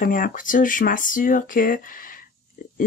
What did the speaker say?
Première couture, je m'assure que